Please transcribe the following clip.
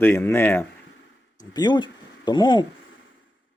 Не п'ють, тому.